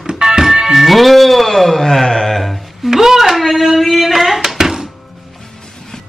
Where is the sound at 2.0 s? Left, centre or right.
Centre.